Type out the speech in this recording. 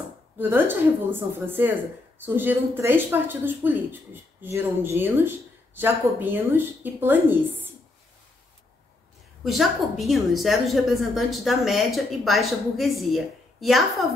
Durante a Revolução Francesa, surgiram três partidos políticos: girondinos, jacobinos e planície. Os jacobinos eram os representantes da média e baixa burguesia e a favor